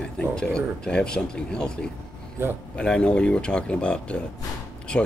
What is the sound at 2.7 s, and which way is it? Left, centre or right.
Speech, centre.